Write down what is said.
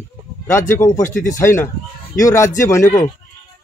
राज्यको उपस्थिति छैन। यो राज्य भनेको।